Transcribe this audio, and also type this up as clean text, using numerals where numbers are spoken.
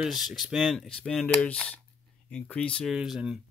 Expanders, increasers, and